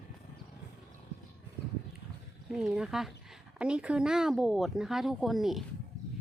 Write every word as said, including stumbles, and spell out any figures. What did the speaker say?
นี่นะคะ อันนี้คือหน้าโบสถ์นะคะ ทุกคนนี่